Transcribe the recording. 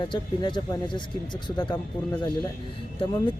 पिण्याच्या पाण्याच्या स्कीमचं सुद्धा काम पूर्ण झालेलं आहे. त्यामुळे मी